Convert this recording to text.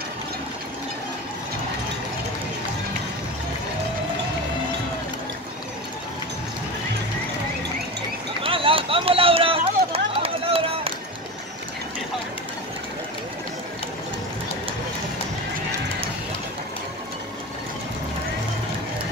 Vamos, Laura. Vamos, Laura.